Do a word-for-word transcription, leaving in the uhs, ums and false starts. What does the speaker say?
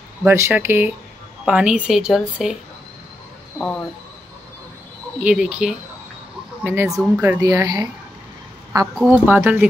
वर्षा के पानी से, जल से। और ये देखिए, मैंने जूम कर दिया है, आपको वो बादल दिख।